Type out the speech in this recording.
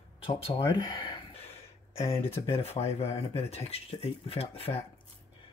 Top side, and it's a better flavour and a better texture to eat without the fat.